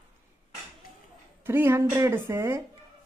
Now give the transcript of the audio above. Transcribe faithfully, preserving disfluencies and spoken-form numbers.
Three hundred से।